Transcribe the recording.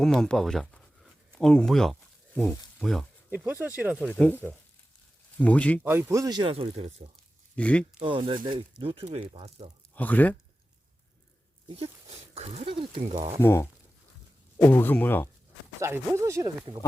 조금만 빠보자. 어, 뭐야? 어, 뭐야? 이 버섯이란 소리 들었어. 뭐지? 아, 이 버섯이란 소리 들었어. 이게? 어, 내 유튜브에 봤어. 아, 그래? 이게 그거라 그랬던가? 뭐? 어, 이거 뭐야? 쌀버섯이라 그랬던가?